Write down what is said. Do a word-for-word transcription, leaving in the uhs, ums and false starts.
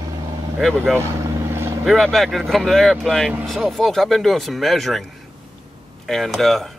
There we go. Be right back. There comes the airplane. So, folks, I've been doing some measuring, and uh,